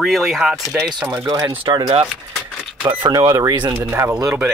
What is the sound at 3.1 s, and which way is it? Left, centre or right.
Speech, right.